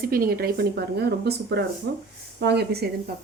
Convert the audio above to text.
Recipe நீங்கள் try பண்ணி பாருங்கள், ரொம்ப சூப்பராக இருக்கும். வாங்க எப்படி செய்யுதுன்னு பார்க்கலாம்.